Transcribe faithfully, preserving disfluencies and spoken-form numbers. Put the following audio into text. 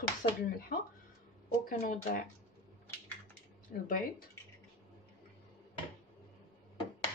قبصه د الملحة، وكنوضع البيض.